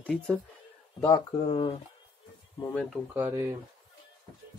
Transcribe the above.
Dacă în momentul în care